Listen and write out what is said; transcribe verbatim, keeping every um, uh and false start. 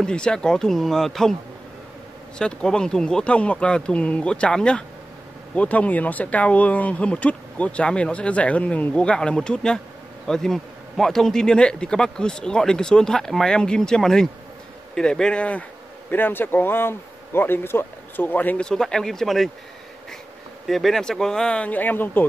Thì sẽ có thùng thông, sẽ có bằng thùng gỗ thông hoặc là thùng gỗ trám nhá. Gỗ thông thì nó sẽ cao hơn một chút, gỗ trám thì nó sẽ rẻ hơn gỗ gạo này một chút nhá. Ờ, thì mọi thông tin liên hệ thì các bác cứ gọi đến cái số điện thoại mà em ghim trên màn hình. Thì để bên bên em sẽ có gọi đến cái số, số gọi đến cái số điện thoại em ghim trên màn hình. Thì bên em sẽ có những anh em trong tổ.